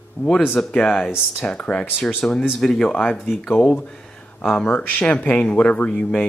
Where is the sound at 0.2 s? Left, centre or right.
Left.